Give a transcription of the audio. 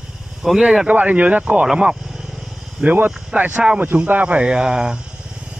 Có nghĩa là các bạn hãy nhớ là cỏ nó mọc. Nếu mà tại sao mà chúng ta phải